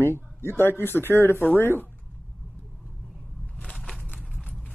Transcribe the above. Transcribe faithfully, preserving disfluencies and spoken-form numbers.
Me? You think you security for real?